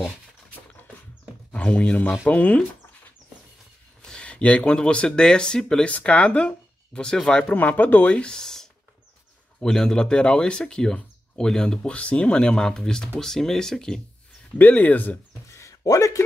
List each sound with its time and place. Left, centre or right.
1.5 s speech: left
4.0 s speech: centre
7.4 s speech: left; by 14.0 s centre
14.6 s speech: left
15.4 s a sound: left
15.8 s speech: left